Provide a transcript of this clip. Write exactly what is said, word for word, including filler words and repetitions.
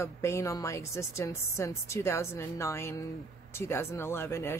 A bane on my existence since two thousand nine, two thousand eleven-ish.